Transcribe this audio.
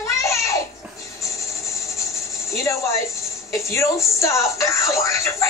You know what? If you don't stop, actually.